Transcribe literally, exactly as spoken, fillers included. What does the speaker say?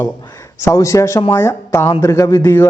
സവിശേഷമായ താന്ത്രിക വിധികൾ.